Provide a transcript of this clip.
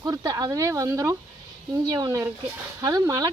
குருத்தை அதுவே வந்துடும். இங்கே ஒன்று இருக்குது. அது மழை.